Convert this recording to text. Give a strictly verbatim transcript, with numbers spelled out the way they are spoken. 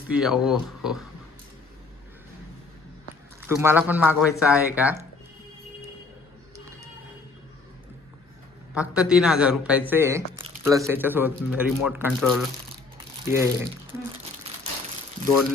ती ओ हो, तुम्हाला पण मागवायचं आहे का? फक्त तीन हजार रुपयाचे, प्लस याच्यासोबत रिमोट कंट्रोल हे दोन.